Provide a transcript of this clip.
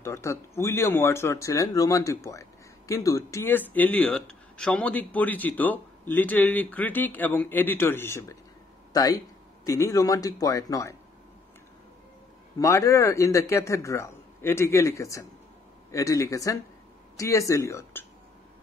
অর্থাৎ William Wordsworth ছিলেন romantic poet, কিন্তু টি.এস. এলিয়ট সমধিক পরিচিত লিটারেরি ক্রিটিক এবং এডিটর হিসেবে, তাই তিনি রোমান্টিক পয়েট নয়। Murderer in the cathedral এটি কে লিখেছেন? এটি লিখেছেন টি.এস. এলিয়ট।